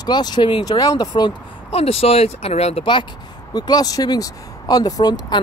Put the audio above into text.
Gloss trimmings around the front, on the sides and around the back, with gloss trimmings on the front and